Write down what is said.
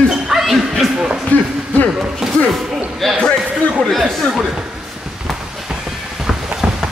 Yes, Craig, still recording, still recording.